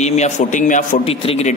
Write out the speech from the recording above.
या फुटिंग में आप 43 ग्रेड।